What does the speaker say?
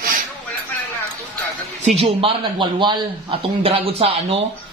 Si Jumar nagwalwal atong dragod sa ano.